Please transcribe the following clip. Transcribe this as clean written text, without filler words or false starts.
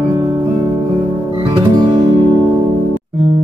(no speech)